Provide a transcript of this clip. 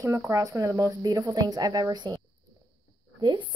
Came across one of the most beautiful things I've ever seen. This